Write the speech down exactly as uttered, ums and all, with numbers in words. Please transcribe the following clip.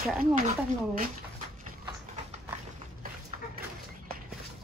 Jangan ngonten lho.